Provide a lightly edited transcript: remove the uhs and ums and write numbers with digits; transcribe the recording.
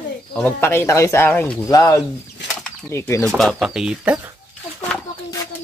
O, magpakita kayo sa aking vlog. Hindi ko yung nagpapakita. Nagpapakita.